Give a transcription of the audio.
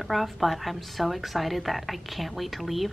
Rough, but I'm so excited that I can't wait to leave.